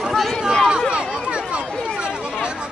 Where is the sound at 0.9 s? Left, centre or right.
Right.